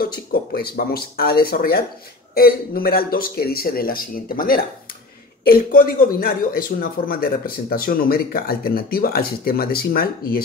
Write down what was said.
Chicos, pues vamos a desarrollar el numeral 2 que dice de la siguiente manera. El código binario es una forma de representación numérica alternativa al sistema decimal y es